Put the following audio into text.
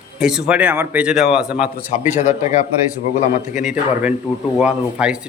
এই সোফাটি আমার পেজে দেওয়া আছে, মাত্র 26,000 টাকা আপনারা এই সোফাগুলো আমার থেকে নিতে পারবেন। 2 2 1 এবং 5।